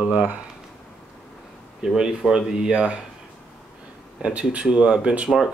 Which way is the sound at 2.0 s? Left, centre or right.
Centre.